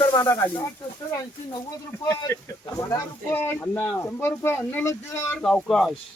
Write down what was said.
मांडा खाली. 60, 70, 80, 90 रुपये, 100 रुपये, अण्णा. 100 रुपये अण्णाला. सावकाश.